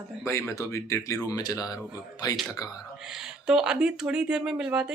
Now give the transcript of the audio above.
भाई मैं तो अभी डायरेक्टली रूम में चला रहा हूँ भाई, थका आ रहा हूँ। तो अभी थोड़ी देर में मिलवाते।